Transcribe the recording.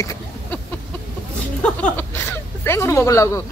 생으로 먹으려고.